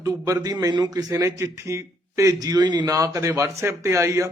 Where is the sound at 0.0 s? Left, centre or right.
Right.